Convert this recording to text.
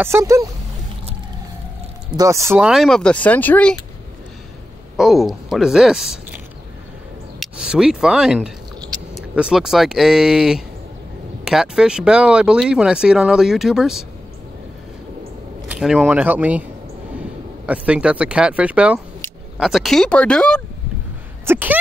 Something? The slime of the century? Oh, what is this? Sweet find. This looks like a catfish bell, I believe, when I see it on other YouTubers. Anyone want to help me? I think that's a catfish bell. That's a keeper, dude! It's a keeper!